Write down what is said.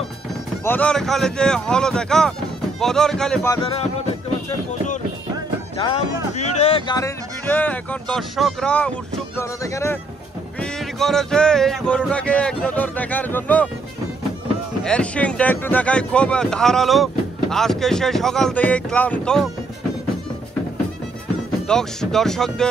বদরখালীতে হলো দেখা। বদরখালী বাজারে আপনারা দেখতে পাচ্ছেন প্রচুর জাম, ভিড়ে, গাড়ির ভিড়ে এখন দর্শকরা উৎসুক জনতা এখানে ভিড় করেছে এই গরুটাকে এক নজর দেখার জন্য। এর শিংটা একটু দেখাই, খুব ধারালো। আজকে সে সকাল থেকে ক্লান্ত। দর্শকদের।